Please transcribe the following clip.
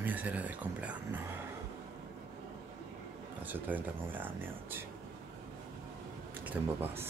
Mia sera del compleanno. Faccio 39 anni oggi. Il tempo passa.